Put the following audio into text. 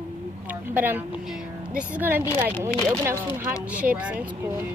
But this is gonna be like when you open up some hot chips in school.